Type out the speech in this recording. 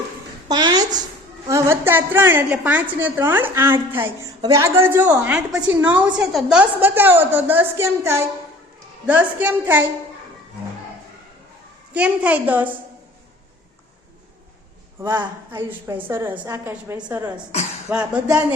5 વત્તા 3 એટલે 5 ને 3 8 થાય. હવે આગળ જુઓ, 8 પછી 9 છે, તો 10 બતાવો. તો 10 કેમ થાય? 10 કેમ થાય? કેમ થાય 10? વાહ આયુષભાઈ સરસ, આકાશભાઈ સરસ, વાહ બધાને.